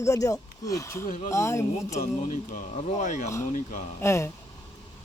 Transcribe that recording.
그죠? 그 저거 해가지고 아이, 원가 안 노니까 ROI가 안 노니까. 예.